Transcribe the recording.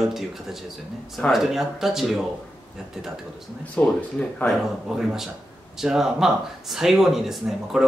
うっていう形ですよね。その人に合った治療をやってたってことですね。そうですね。はい。なるほど、わかりました。じゃあ、まあ最後にですね、これ。